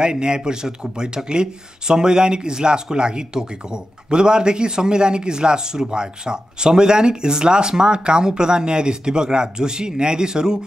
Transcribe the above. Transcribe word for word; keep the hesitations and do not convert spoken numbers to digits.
न्याय परिषदको बैठकले संवैधानिक इजलासको लागि तोकेको हो। बुधबारदेखि संवैधानिक इजलास सुरु भएको छ। संवैधानिक इजलासमा कामु प्रधान न्यायाधीश दीपक राज जोशी, न्यायाधीशहरू।